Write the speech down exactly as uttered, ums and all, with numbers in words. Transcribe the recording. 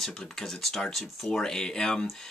Simply because it starts at four A M.